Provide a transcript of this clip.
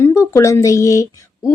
அன்பு குழந்தையே.